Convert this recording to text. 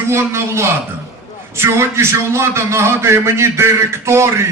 Божевольна влада. Сьогоднішня влада нагадує мені директорію.